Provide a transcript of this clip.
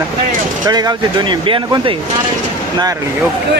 तळेगावचे दोन्ही. बियाणं कोणतं आहे? नारळी. ओके.